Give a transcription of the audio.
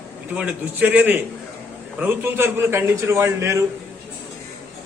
ఇటువంటి దుశ్చర్యని ప్రభుత్వం తరఫున ఖండించిన వాళ్ళు లేరు.